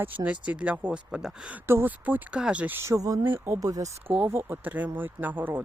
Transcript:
Вдячності для Господа, то Господь каже, що вони обов'язково отримують нагороду.